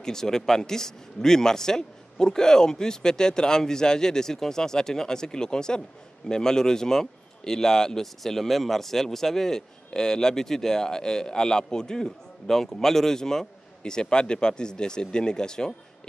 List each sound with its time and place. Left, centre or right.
0.0 s speech: centre